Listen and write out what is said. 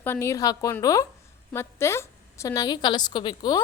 ಸ್ವಲ್ಪ ನೀರು ಹಾಕ್ಕೊಂಡು ಮತ್ತೆ ಚೆನ್ನಾಗಿ ಕಲಸ್ಕೋಬೇಕು.